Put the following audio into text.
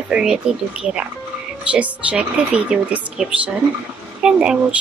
Already looked it up. Just check the video description and I will.